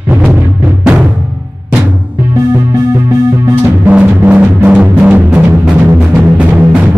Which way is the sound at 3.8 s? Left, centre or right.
Centre.